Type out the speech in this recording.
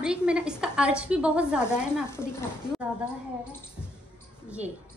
Fabric में ना इसका अर्च भी बहुत ज़्यादा है, मैं आपको दिखाती हूँ, ज़्यादा है ये।